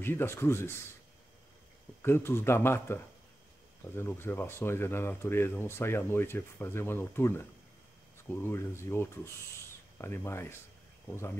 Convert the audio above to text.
Mogi das Cruzes, Cantos da Mata, fazendo observações na natureza. Vamos sair à noite para fazer uma noturna, as corujas e outros animais com os amigos.